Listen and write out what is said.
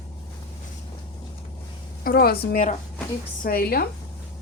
Розмір XL.